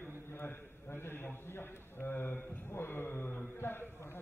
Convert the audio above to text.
Vous dirait Thierry Grandsir, 4.